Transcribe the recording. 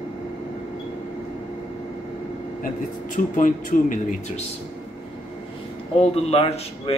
And it's 2.2 millimeters. All the large